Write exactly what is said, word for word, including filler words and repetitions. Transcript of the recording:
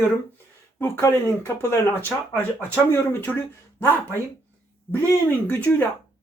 Bu kalenin kapılarını aça, açamıyorum bir türlü. Ne yapayım? Bileğimin gücüyle.